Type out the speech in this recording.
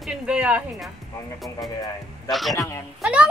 Yun gayahin ah. Huwag niyo pong gagayahin. Dati Lang yan. Ano?